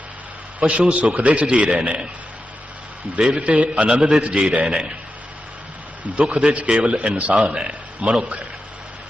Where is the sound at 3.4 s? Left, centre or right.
Right.